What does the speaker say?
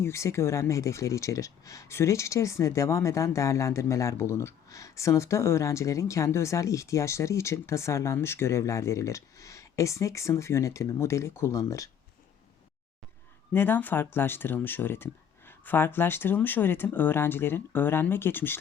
Yüksek öğrenme hedefleri içerir. Süreç içerisinde devam eden değerlendirmeler bulunur. Sınıfta öğrencilerin kendi özel ihtiyaçları için tasarlanmış görevler verilir. Esnek sınıf yönetimi modeli kullanılır. Neden farklılaştırılmış öğretim? Farklılaştırılmış öğretim öğrencilerin öğrenme geçmişleri